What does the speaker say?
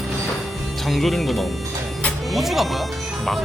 장조림도 나오고. 오주가 뭐야?